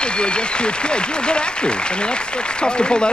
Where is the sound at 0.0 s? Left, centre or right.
Left.